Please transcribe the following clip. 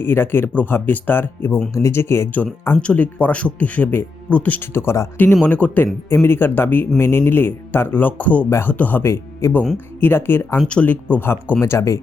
ইরাকের প্রভাব বিস্তার এবং নিজেকে একজন আঞ্চলিক পরাশক্তি হিসেবে প্রতিষ্ঠিত করা। তিনি মনে করতেন আমেরিকার দাবি মেনে নিলে তার লক্ষ্য ব্যাহত হবে এবং ইরাকের আঞ্চলিক প্রভাব কমে যাবে।